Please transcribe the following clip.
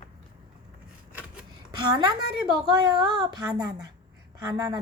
바나나를 먹어요. 바나나. 바나나.